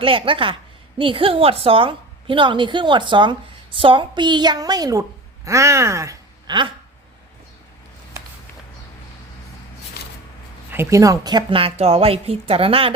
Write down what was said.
แรกนะคะ นี่คืองวดสองพี่น้องนี่คืองวดสอง2 ปียังไม่หลุด อ่ะ ให้พี่น้องแคปหน้าจอไว้พิจารณา